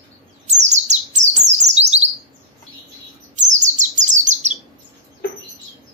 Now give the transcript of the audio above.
(no speech)